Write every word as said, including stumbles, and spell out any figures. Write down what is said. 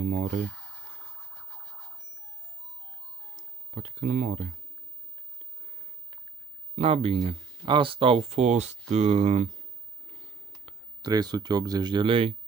Nu moare. Poate că nu moare. Na bine. Asta au fost uh, trei sute optzeci de lei.